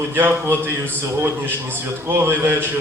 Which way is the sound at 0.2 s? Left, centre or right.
Right.